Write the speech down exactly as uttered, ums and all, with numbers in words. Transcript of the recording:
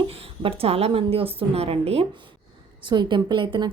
But చాలామంది వస్తున్నారండి. So ఈ టెంపుల్ అయితే నాకు.